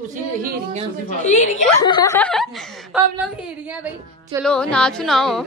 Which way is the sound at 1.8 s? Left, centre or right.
Centre.